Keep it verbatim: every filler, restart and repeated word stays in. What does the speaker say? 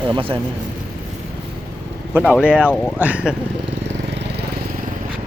เออมาใส่นี่ เพิ่นเอาแล้ว